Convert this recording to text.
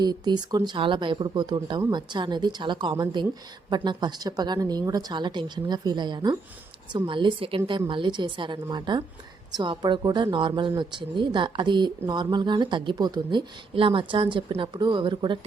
తీసుకొని చాలా భయపడిపోతూ ఉంటాము. మచ్చ అనేది చాలా common thing. But నాకు ఫస్ట్ చెప్పగానే నేను కూడా చాలా టెన్షన్గా ఫీల్ అయ్యాను. సో మళ్ళీ సెకండ్ టైం మళ్ళీ చేశారనమాట. సో అప్పుడు కూడా నార్మల్ అని వచ్చింది. అది నార్మల్గానే తగ్గిపోతుంది. ఇలా మచ్చ అని చెప్పినప్పుడు ఎవరు కూడా.